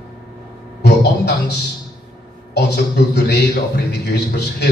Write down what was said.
We ondanks onze culturele of religieuze verschillen.